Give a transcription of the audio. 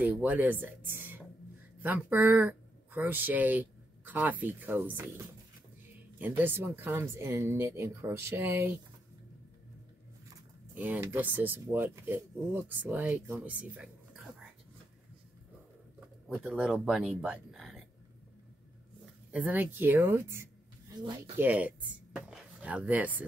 What is it? Thumper Crochet Coffee Cozy. And this one comes in knit and crochet. And this is what it looks like. Let me see if I can cover it. With the little bunny button on it. Isn't it cute? I like it. Now this is